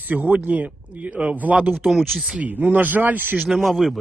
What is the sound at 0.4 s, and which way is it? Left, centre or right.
Speech, right.